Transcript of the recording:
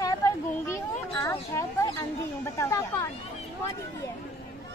है पर गूंगी हूँ, आँख है पर अंधी हूँ, बताओ क्या?